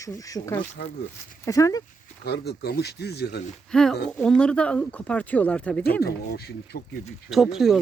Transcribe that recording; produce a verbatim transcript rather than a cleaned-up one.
Şu, şu kar. Onlar kargı. Efendim? Kargı kamış düz ya hani. Ha, o- onları da kopartıyorlar tabii, değil mi? Tabii, tabii, o şimdi çok girdi içeriye. Topluyorlar.